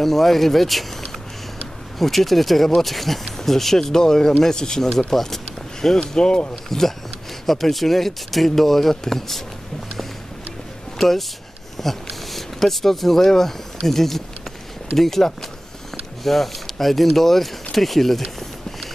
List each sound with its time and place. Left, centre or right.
0.0 s speech: centre
2.0 s speech: centre
5.9 s speech: left
6.7 s speech: centre
11.0 s speech: centre